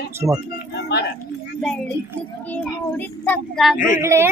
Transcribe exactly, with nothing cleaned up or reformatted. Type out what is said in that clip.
ಬೆಳ್ಳಿ ಚುಕ್ಕಿ ಮೂಡಿತಕ್ಕ ಗುಳ್ಳೆ.